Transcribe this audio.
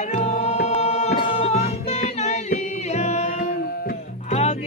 Ro.